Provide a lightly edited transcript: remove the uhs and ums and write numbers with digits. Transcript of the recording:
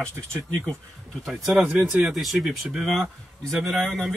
Aż tych czytników tutaj coraz więcej na tej szybie przybywa i zabierają nam.